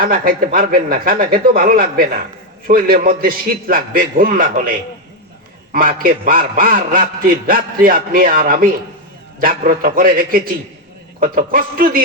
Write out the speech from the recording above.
খানা খাইতে পারবেন না, খানা খেতেও ভালো লাগবে না, শরীরের মধ্যে শীত লাগবে ঘুম না হলে। মাকে বারবার রাত্রি রাত্রি আপনি আর আমি জাগ্রত করে রেখেছি, কত কষ্ট দিয়ে।